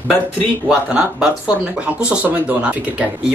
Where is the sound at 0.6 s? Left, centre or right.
Centre.